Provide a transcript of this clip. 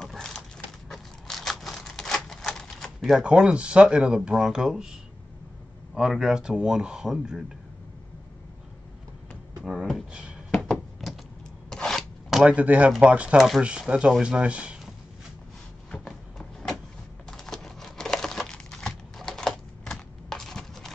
We got Courtland Sutton of the Broncos. Autographed to 100. All right. I like that they have box toppers. That's always nice.